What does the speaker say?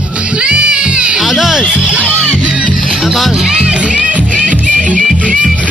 Adarsh.